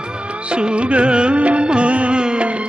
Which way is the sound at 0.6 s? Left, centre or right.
Right.